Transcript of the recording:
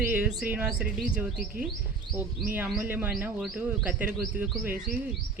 శ్రీనివాసరెడ్డి జ్యోతికి మీ అమూల్యమైన ఓటు కత్తెర గుర్తుకు వేసి.